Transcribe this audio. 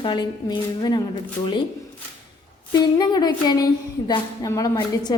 തക്കാളി മുഴുവൻ അങ്ങോട്ട് എടുത്തോളി. പിന്നെ അങ്ങോട്ട് വയ്ക്കാനേ ഇതാ നമ്മളെ മല്ലിച്ചപ്പ്.